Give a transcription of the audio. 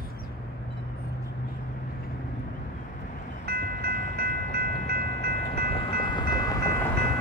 (no speech)